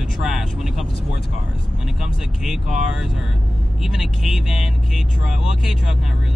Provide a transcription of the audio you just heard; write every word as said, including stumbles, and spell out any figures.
Trash when it comes to sports cars. When it comes to K cars or even a K van, K truck. Well, a K truck, not really.